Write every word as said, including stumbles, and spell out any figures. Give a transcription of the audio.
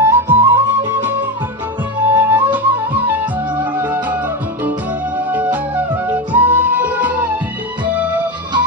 (no speech)